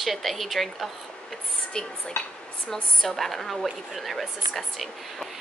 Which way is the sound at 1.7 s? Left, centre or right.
Centre.